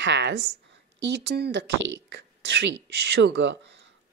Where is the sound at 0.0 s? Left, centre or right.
Right.